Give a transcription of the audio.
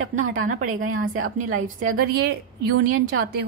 अपना हटाना पड़ेगा यहाँ से, अपनी लाइफ से, अगर ये यूनियन चाहते हो।